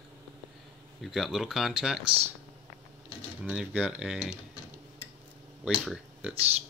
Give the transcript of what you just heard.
You've got little contacts, and then you've got a wafer that's